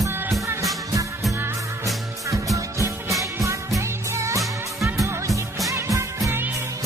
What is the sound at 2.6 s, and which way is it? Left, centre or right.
Music, right.